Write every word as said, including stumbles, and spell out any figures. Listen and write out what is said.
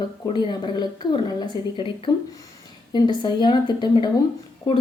கூடிய நபர்களுக்கு ஒரு நல்ல செய்தி கிடைக்கும். இன்று சரியான திட்டமிடவும். கூடுதல்.